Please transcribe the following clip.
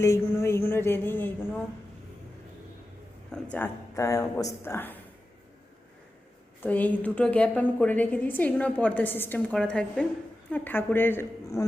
এইগুলো রেলিং, এইগুলো যাত্রায় অবস্থা। তো এই দুটো গ্যাপ আমি করে রেখে দিয়েছি, এগুলো পর্দা সিস্টেম করা থাকবে। আর ঠাকুরের।